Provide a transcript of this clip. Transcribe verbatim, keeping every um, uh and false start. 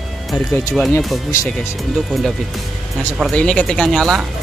Harga jualnya bagus ya guys untuk Honda Beat. Nah, seperti ini ketika nyala.